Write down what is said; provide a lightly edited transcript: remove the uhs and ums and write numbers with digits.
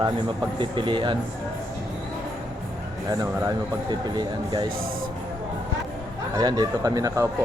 Marami mapagpipilian. Ayan, oh, marami mapagpipilian, guys. Ayan, dito kami nakaupo.